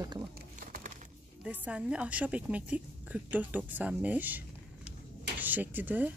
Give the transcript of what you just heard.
Takımı. Desenli ahşap ekmeklik 44,95. Şekli de.